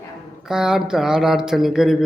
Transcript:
काय अडचणी गरीब.